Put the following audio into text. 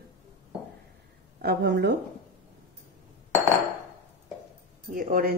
अब हम लोग ये ऑरेंज।